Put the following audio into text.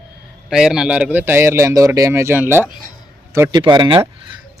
Tyre நல்லா இருக்குது. டயரில் எந்த ஒரு டேமேஜும் இல்லை. தொட்டி பாருங்கள்.